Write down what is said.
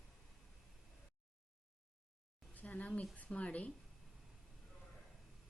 ಚೆನ್ನಾಗಿ ಮಿಕ್ಸ್ ಮಾಡಿ.